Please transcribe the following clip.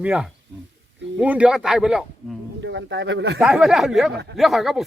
เมีย หมู่เดียวกันตายไปแล้ว เดียวกันตายไปหมดแล้ว ตายไปแล้ว เหลือข่อยกับบัก